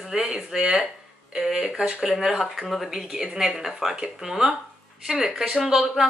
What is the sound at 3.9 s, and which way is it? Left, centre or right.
Speech, centre.